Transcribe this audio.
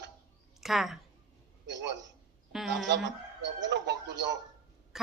ค่ะ เรื่องว่า 335 แต่เราบอกตัวเดียว